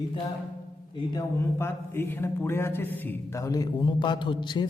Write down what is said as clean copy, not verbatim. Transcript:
এইটা অনুপাত, এইখানে পড়ে আছে সি, তাহলে অনুপাত হচ্ছে।